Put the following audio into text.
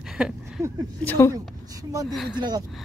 10만 대고 지나갔어.